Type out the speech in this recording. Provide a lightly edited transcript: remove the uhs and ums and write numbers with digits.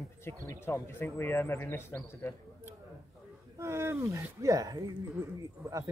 Particularly Tom, do you think we maybe missed them today? Yeah, I think.